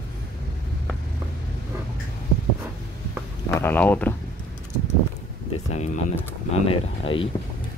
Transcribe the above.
Ahora la otra, de esa misma manera, ahí.